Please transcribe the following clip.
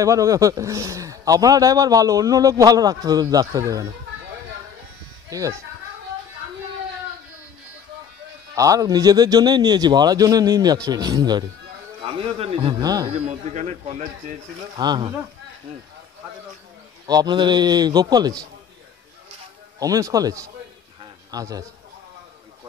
Driver ওকে, আপনার driver ভালো, অন্য লোক ভালো রাখতে দেবে না, ঠিক আছে। আর নিজেদের জন্যই নিয়েছি, ভাড়ার জন্য নিইনি অ্যাকচুয়ালি গাড়ি। আমিও তো নিজের হ্যাঁ। এই যে মধ্যিখানে কলেজ চেয়েছিল। হ্যাঁ হ্যাঁ। ও আপনাদের এই গোপ college, women's college? আচ্ছা আচ্ছা।